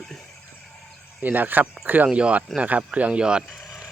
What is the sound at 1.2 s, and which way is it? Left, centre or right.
Speech, right.